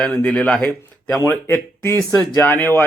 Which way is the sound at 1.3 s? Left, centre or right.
Left.